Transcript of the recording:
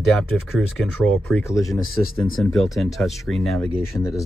Adaptive cruise control, pre-collision assistance, and built-in touchscreen navigation that does